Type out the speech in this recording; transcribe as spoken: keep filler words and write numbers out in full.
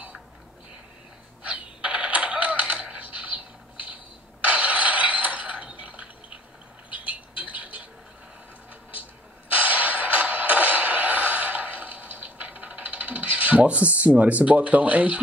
Nossa senhora, esse botão é